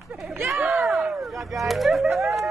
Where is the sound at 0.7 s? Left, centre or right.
Centre.